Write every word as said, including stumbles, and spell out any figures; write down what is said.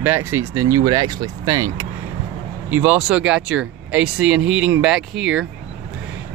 Back seats than you would actually think. You've also got your A C and heating back here.